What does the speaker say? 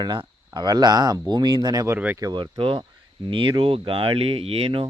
ಅವೆಲ್ಲ ಭೂಮಿಯಿಂದನೇ ಬರಬೇಕೇ ಹೊರತು ನೀರು, ಗಾಳಿ ಏನು.